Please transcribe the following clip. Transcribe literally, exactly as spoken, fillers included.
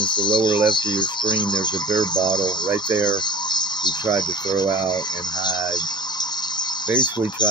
It's the lower left of your screen. There's a beer bottle right there. He tried to throw out and hide. Basically tried.